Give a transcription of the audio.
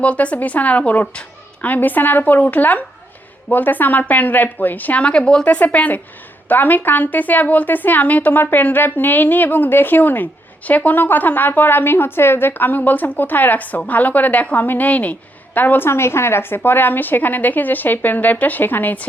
বলতেছে বিছানার উপর উঠ। আমি বিছানার উপর উঠলাম, বলতেছে আমার পেন ড্রাইভ কই? সে আমাকে বলতেছে পেন, তো আমি কাঁদতেছি আর বলতেছি আমি তোমার পেন ড্রাইভ নেইনি এবং দেখিও নেই। সে কোনো কথা। তারপর আমি হচ্ছে যে আমি বলছিলাম কোথায় রাখছো, ভালো করে দেখো, আমি নেইনি। তার বলছে আমি এখানে রাখছি। পরে আমি সেখানে দেখি যে সেই পেন ড্রাইভটা সেখানেই ছিল।